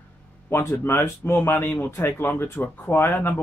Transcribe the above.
Wanted most. More money will take longer to acquire. Number